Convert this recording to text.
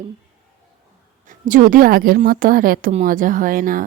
যদিও আগের মতো আর এত মজা হয় না।